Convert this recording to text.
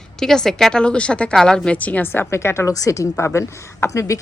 ঠিক আছে? ক্যাটালগের সাথে কালার ম্যাচিং আছে, আপনি ক্যাটালগ সেটিং পাবেন। আপনি।